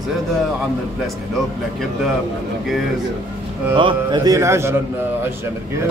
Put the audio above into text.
زاده عندنا ال plat escalope، plat كبده، plat merguez. هذه العجة. مثلا عجة مرقاز.